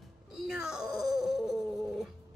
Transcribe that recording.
No.